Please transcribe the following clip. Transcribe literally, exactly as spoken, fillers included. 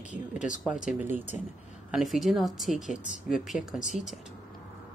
You, it is quite humiliating. And if you do not take it, you appear conceited.